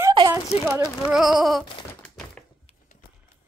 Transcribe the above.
I actually got it, bro.